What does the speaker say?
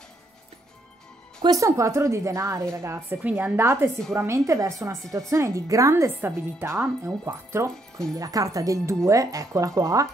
Questo è un 4 di denari, ragazze, quindi andate sicuramente verso una situazione di grande stabilità, è un 4, quindi la carta del 2, eccola qua.